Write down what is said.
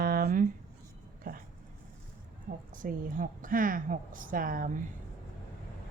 3ค่ะ 64 65 63